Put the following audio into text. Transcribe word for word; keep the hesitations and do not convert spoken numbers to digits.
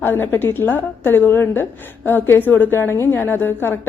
അതിനെ പറ്റിയിട്ടുള്ള തെളിവുകളുണ്ട്. കേസ് കൊടുക്കുകയാണെങ്കിൽ ഞാനത് കറക്റ്റ്.